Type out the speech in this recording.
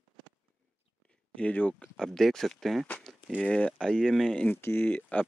ये जो आप देख सकते हैं, ये आइए मैं इनकी।